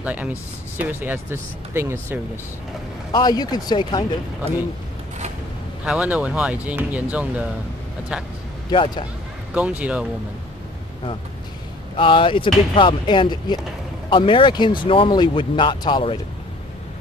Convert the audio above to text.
Like, I mean, seriously, as this thing is serious. You could say kind of. I mean, 台湾的文化已经严重的 attacked， Yeah, attack. 攻击了我们。 It's a big problem, and Americans normally would not tolerate it.